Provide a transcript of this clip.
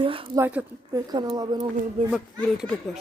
Like atmayı ve kanala abone olmayı unutmayın. Bak burada köpek var.